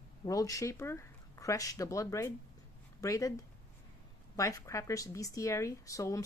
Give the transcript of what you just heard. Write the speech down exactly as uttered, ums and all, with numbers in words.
World Shaper, Crush the Blood Braid, Braided, Lifecrafter's Bestiary, Solemn.